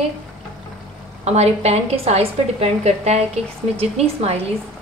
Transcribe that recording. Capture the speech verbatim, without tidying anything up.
हमारे पैन के साइज़ पर डिपेंड करता है कि इसमें जितनी स्माइलीज।